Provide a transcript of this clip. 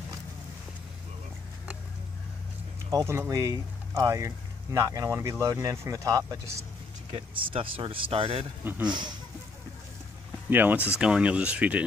Ultimately, you're not going to want to be loading in from the top, but just to get stuff sort of started. Yeah, once it's going, you'll just feed it.